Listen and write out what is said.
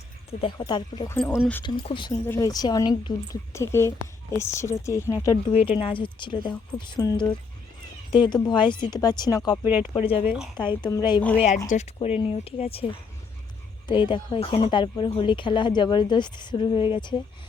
তো দেখো তারপরে ওখানে অনুষ্ঠান খুব সুন্দর হয়েছে, অনেক দূর দূর থেকে এসেছিলো। তো এখানে একটা ডুয়েটে নাচ হচ্ছিলো, দেখো খুব সুন্দর। যেহেতু ভয়েস দিতে পারছি না, কপিরাইট পড়ে যাবে, তাই তোমরা এইভাবে অ্যাডজাস্ট করে নিও, ঠিক আছে? তো এই দেখো এখানে তারপরে হোলি খেলা জবরদস্ত শুরু হয়ে গেছে।